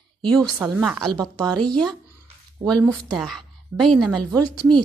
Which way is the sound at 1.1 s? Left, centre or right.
Centre.